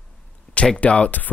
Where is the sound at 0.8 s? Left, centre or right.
Left.